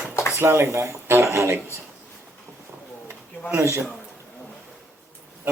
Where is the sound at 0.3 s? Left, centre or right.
Right.